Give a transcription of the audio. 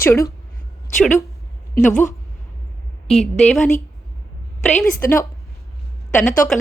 చూడు చూడు, నువ్వు ఈ దేవాని ప్రేమిస్తున్నావు, తనతో.